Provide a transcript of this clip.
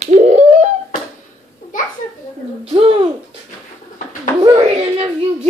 That's not gonna hurt. Don't. Brayden, if you